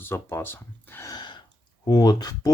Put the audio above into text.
З запасом. От.